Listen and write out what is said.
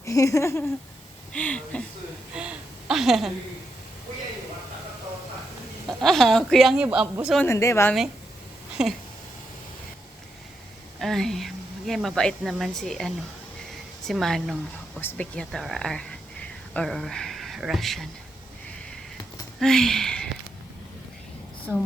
아, 고양이 무서웠는데, 마음에. Ay, mabait naman si ano, si Manong Uzbek yata or Russian. Ay. So,